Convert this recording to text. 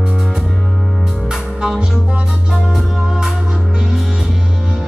Don't you wanna come with me?